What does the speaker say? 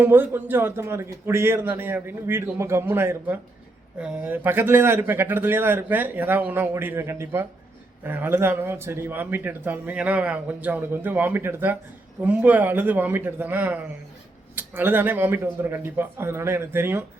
போகும்போது கொஞ்சம் வருத்தமாக இருக்குது, கூடயே இருந்தானே அப்படின்னு. வீடு ரொம்ப கம்முன்னு ஆயிருப்பேன். பக்கத்துலேயே தான் இருப்பேன், கட்டடத்துலேயே தான் இருப்பேன். ஏதாவது ஒன்றா ஓடிடுவேன் கண்டிப்பாக. அழுதாலும் சரி, வாமிட் எடுத்தாலுமே, ஏன்னா கொஞ்சம் அவனுக்கு வந்து வாமிட் எடுத்தால் ரொம்ப அழுது வாமிட் எடுத்தானா அழுதானே வாமிட் வந்துடும் கண்டிப்பாக. அதனால எனக்கு தெரியும்.